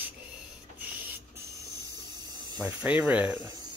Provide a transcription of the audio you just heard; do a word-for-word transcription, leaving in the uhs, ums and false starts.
My favorite.